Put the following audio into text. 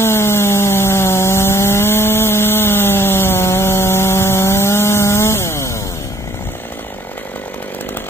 (no speech)